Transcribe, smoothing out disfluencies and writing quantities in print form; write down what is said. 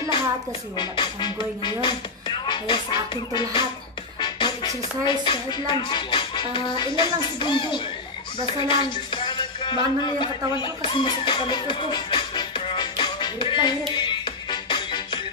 Lahat kasi wala pa tanggoy ngayon. Kaya sa akin to lahat. Mag-exercise kahit lang ilan lang segundo. Basta lang maano na yung katawan ko kasi masakit ang likod ko. Hirap na hirap.